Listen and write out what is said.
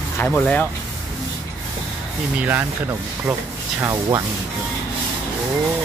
ขายหมดแล้ว ที่มีร้านขนมครกชาววัง โอ้